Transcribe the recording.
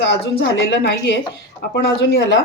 अजून झालेलं नाहीये. आपण अजून ह्याला.